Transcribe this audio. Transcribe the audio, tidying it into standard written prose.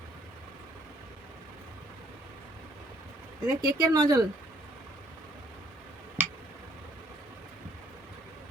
এটা কেকের নজল।